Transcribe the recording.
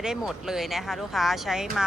ได้หมดเลยนะคะ ลูกค้าใช้มา